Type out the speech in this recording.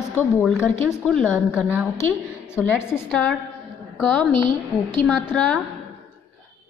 उसको बोल करके उसको लर्न करना है। Okay, so let's start. क में ओ की मात्रा,